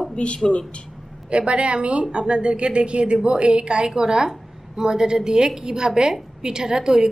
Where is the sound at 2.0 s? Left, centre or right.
Right.